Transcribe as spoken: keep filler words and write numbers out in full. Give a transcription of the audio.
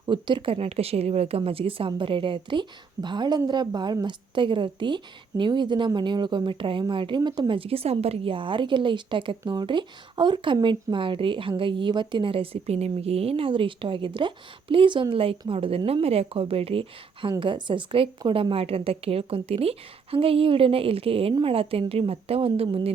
ಉತ್ತರ ಕರ್ನಾಟಕ ಶೈಲಿ ಒಳಗೆ ಮಜ್ಜಿಗೆ ಸಾಂಬಾರು ರೆಡಿ ಆಯ್ತು ರೀ. ಭಾಳ ಅಂದ್ರೆ ಭಾಳ ಮಸ್ತಾಗಿರತ್ತಿ. ನೀವು ಇದನ್ನು ಮನೆಯೊಳಗೊಮ್ಮೆ ಟ್ರೈ ಮಾಡಿರಿ. ಮತ್ತು ಮಜ್ಜಿಗೆ ಸಾಂಬಾರು ಯಾರಿಗೆಲ್ಲ ಇಷ್ಟ ಆಕೈತೆ ನೋಡಿರಿ, ಅವ್ರು ಕಮೆಂಟ್ ಮಾಡಿರಿ. ಹಂಗೆ ಇವತ್ತಿನ ರೆಸಿಪಿ ನಿಮ್ಗೆ ಏನಾದರೂ ಇಷ್ಟವಾಗಿದ್ರೆ ಪ್ಲೀಸ್ ಒಂದು ಲೈಕ್ ಮಾಡೋದನ್ನು ಮರೆಯೋಕೆ ಹೋಗಬೇಡ್ರಿ. ಹಂಗೆ ಸಬ್ಸ್ಕ್ರೈಬ್ ಕೂಡ ಮಾಡಿರಿ ಅಂತ ಕೇಳ್ಕೊತೀನಿ. ಹಂಗೆ ಈ ವಿಡಿಯೋನ ಇಲ್ಲಿಗೆ ಏನು ಮಾಡತ್ತೇನೆ ರೀ, ಮತ್ತೆ ಒಂದು ಮುಂದಿನ.